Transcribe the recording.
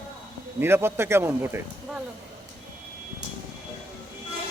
নিরাপত্তা কেমন ভোটে? ভালো।